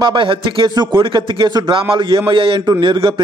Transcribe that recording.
బాబాయ్ హత్య కేసు, కోడికత్తి కేసు డ్రామాలు ఏమయ్యాయంటూ నేరుగా.